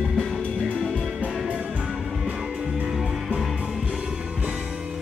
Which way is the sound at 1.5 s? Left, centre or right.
Right.